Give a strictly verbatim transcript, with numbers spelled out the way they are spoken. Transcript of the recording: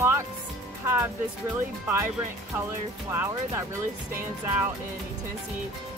Phlox have this really vibrant color flower that really stands out in the Tennessee.